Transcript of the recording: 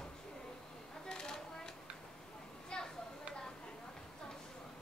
然后这时候因为这样手就会拉开，然后重心往。